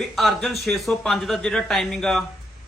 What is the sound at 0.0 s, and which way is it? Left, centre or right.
Speech, centre.